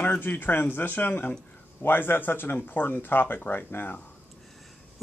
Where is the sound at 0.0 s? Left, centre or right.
Left.